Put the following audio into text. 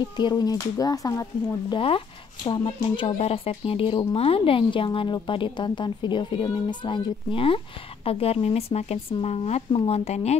Ditirunya juga sangat mudah. Selamat mencoba resepnya di rumah dan jangan lupa ditonton video-video Mimi selanjutnya agar Mimi semakin semangat mengontennya.